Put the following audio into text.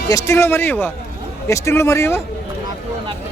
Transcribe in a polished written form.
ಎಷ್ಟು ತಿಂಗಳು ಮರಿ ಇವ? ಎಷ್ಟು ತಿಂಗಳು ಮರಿ ಇವ?